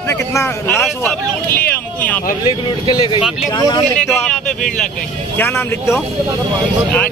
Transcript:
कितना लॉस हुआ? सब लूट लिए हमको यहाँ पे, पब्लिक लूट के ले गई, पब्लिक लूट के ले गई, यहाँ पे भीड़ लग गई। क्या नाम लिखते हो?